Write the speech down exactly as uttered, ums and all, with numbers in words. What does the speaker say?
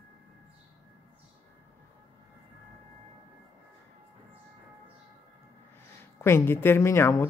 Quindi terminiamo.